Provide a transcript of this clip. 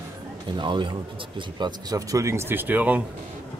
Genau, wir haben uns ein bisschen Platz geschafft. Entschuldigen Sie die Störung.